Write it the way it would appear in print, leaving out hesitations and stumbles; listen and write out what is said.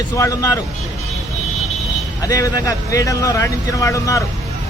వాళ్ళు ఉన్నారు. అదేవిధంగా క్రీడల్లో రాణించిన వాళ్ళు ఉన్నారు.